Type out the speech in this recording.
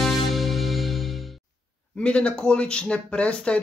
Miljana Kulić ne prestaje.